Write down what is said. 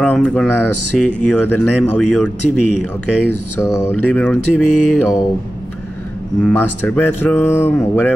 You're gonna see the name of your TV. Okay, so living room TV or master bedroom or whatever.